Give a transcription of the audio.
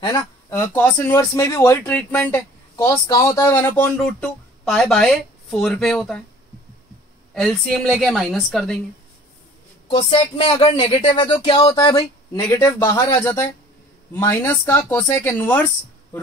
है ना। Cos inverse में भी वही ट्रीटमेंट है। कॉस कहाँ होता है? 1/√2, पाई बाय 4 पे होता है। एलसीएम लेके माइनस कर देंगे। कोसेक में अगर नेगेटिव है तो क्या होता है भाई? नेगेटिव बाहर आ जाता है, माइनस का कोसेक इनवर्स।